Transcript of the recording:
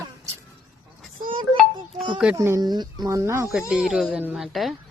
ఒకటి నిన్న మొన్న, ఒకటి ఈరోజు అనమాట.